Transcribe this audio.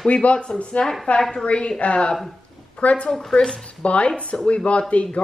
We bought some Snack Factory Pretzel Crisps Bites. We bought the